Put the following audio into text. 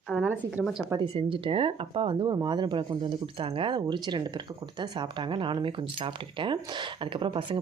அதனால் சீக்கிரமாக சப்பாத்தி செஞ்சுட்டேன். அப்பா வந்து ஒரு மாதுளம்பழம் கொண்டு வந்து கொடுத்தாங்க. அதை உரித்து 2 பேருக்கு கொடுத்தேன், சாப்பிட்டாங்க. நானுமே கொஞ்சம் சாப்பிட்டுக்கிட்டேன். அதுக்கப்புறம் பசங்க.